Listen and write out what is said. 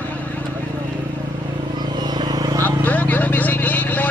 अब दो गेंदों में से एक बॉल।